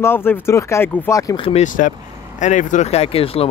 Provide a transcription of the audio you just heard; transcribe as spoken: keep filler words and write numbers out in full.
Vanavond even terugkijken hoe vaak je hem gemist hebt. En even terugkijken in slow.